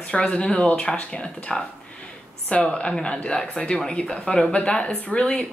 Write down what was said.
Throws it into the little trash can at the top. So I'm gonna undo that because I do want to keep that photo, but that is really,